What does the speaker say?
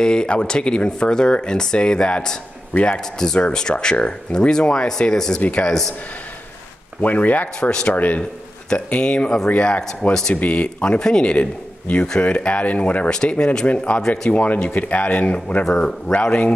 I would take it even further and say that React deserves structure. And the reason why I say this is because when React first started, the aim of React was to be unopinionated. You could add in whatever state management object you wanted. You could add in whatever routing.